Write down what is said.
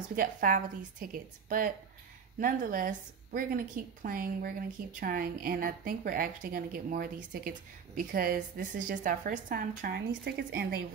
We got 5 of these tickets, but nonetheless, we're going to keep playing, we're going to keep trying, and I think we're actually going to get more of these tickets because this is just our first time trying these tickets and they